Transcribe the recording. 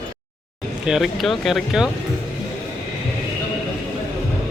കയറിക്കോ കയറിക്കോ.